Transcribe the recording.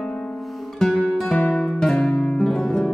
(no speech)